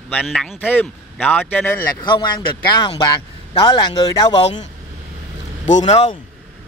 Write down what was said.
Và nặng thêm. Đó, cho nên là không ăn được cá hồng bạc. Đó là người đau bụng, buồn nôn.